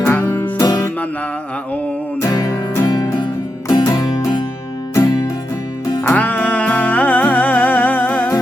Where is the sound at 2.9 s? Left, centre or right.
Left.